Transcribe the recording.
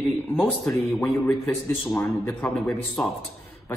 Mostly when you replace this one, the problem will be solved. But